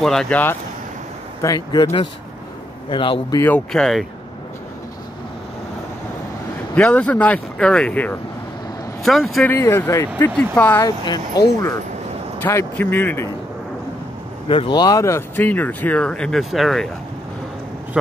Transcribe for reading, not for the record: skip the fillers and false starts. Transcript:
What I got, thank goodness, and I will be okay. Yeah, this is a nice area here. Suncity is a 55 and older type community. There's a lot of seniors here in this area.